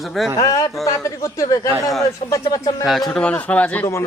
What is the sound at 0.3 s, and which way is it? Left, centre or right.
Speech, left.